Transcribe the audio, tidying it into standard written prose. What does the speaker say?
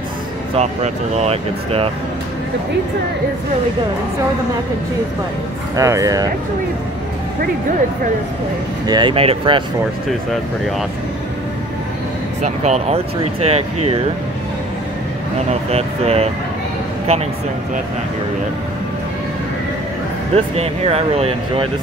Soft pretzels, all that good stuff. The pizza is really good, and so are the mac and cheese bites. Oh, yeah. Actually pretty good for this place. Yeah, he made it fresh for us too, so that's pretty awesome. Something called Archery Tag here. I don't know if that's coming soon, so that's not here yet. This game here I really enjoyed. This